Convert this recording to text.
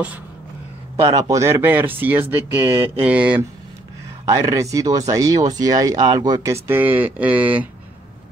Para poder ver si es de que hay residuos ahí o si hay algo que esté.